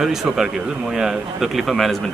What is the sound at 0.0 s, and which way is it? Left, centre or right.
Speech, centre.